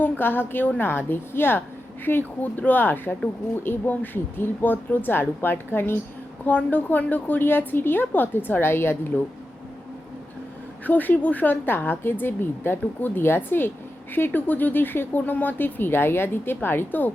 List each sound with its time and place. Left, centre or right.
0.0 s a woman's voice: left
6.4 s a woman's voice: left
10.8 s a woman's voice: left